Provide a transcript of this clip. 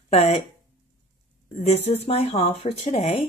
But this is my haul for today.